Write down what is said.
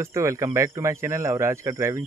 दोस्तों, welcome back to my channel. और आज का ड्राइविंग।